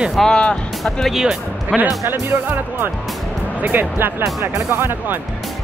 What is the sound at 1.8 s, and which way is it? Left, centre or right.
Speech, right.